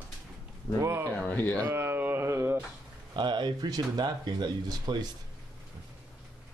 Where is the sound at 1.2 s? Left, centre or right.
Centre.